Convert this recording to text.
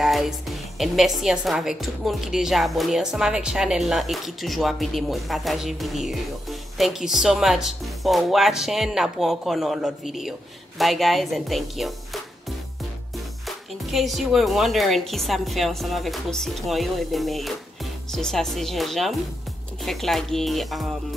Guys. And mèsi ansanm avèk tout moun ki deja abone ansanm avèk chanèl lan e ki toujou ap ede mwen pataje videyo yo. Thank you so much for watching. N ap wè ankò nan lòt videyo. Bye guys and thank you. In case you were wondering ki sa m fè ansanm avèk po sitwon yo, ebe men yo. So sa se jenjanm. M fèk lage.